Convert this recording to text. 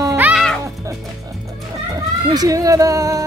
역시 응하다.